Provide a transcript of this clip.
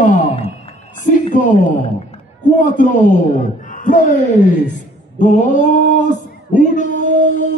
5, 4, 3, 2, 1.